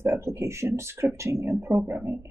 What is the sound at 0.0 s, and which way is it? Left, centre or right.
Speech, right.